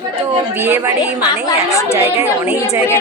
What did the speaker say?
তো বিয়ে বাড়ি মানে এক জায়গায় অনেক জায়গায়।